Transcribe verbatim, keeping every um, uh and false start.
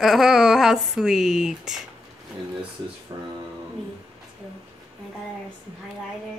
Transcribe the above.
Oh, how sweet. And this is from... Me too. And I got her some highlighters.